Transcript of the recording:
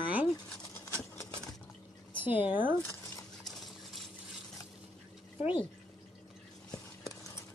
1, 2, 3.